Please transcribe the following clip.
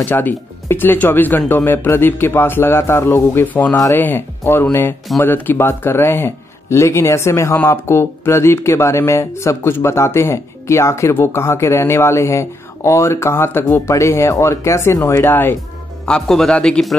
मचा दी। पिछले 24 घंटों में प्रदीप के पास लगातार लोगों के फोन आ रहे हैं और उन्हें मदद की बात कर रहे हैं। लेकिन ऐसे में हम आपको प्रदीप के बारे में सब कुछ बताते हैं कि आखिर वो कहाँ के रहने वाले हैं और कहाँ तक वो पढ़े हैं और कैसे नोएडा आए। आपको बता दें कि।